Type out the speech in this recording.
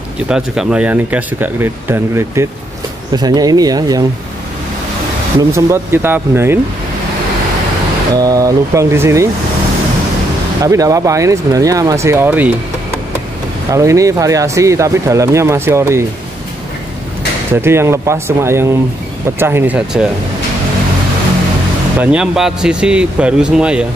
Kita juga melayani cash juga kredit dan kredit. Biasanya ini ya yang belum sempat kita benahin, lubang di sini. Tapi tidak apa-apa, ini sebenarnya masih ori. Kalau ini variasi tapi dalamnya masih ori. Jadi yang lepas cuma yang pecah ini saja. Bannya 4 sisi baru semua ya.